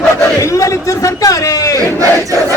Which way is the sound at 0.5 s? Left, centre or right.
Left.